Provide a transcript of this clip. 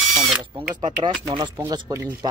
Cuando las pongas para atrás, no las pongas con impacto.